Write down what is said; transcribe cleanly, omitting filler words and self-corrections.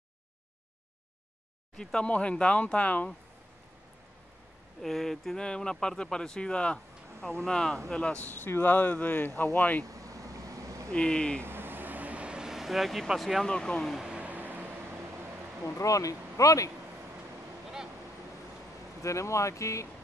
Aquí estamos en downtown. Tiene una parte parecida a una de las ciudades de Hawái. Y estoy aquí paseando con Ronnie. Ronnie. Tenemos aquí.